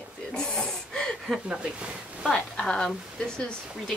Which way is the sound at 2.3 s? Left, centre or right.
Centre.